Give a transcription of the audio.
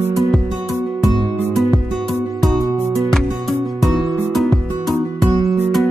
(no speech)